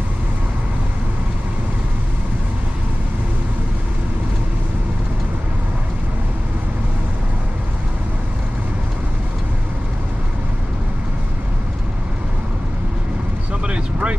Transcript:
Somebody's right